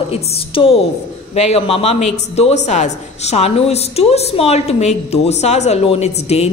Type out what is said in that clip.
It's stove where your mama makes dosas. Shaanu is too small to make dosas alone. It's dangerous.